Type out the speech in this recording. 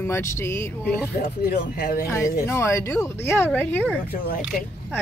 Much to eat, Wolf. Stuff. You don't have any of this. No, I do. Yeah, right here. Don't you like it?